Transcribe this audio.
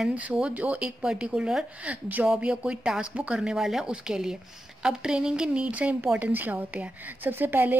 हो जो एक पर्टिकुलर जॉब या कोई टास्क वो करने वाले हैं उसके लिए। अब ट्रेनिंग के needs and importance क्या होते हैं? सबसे पहले।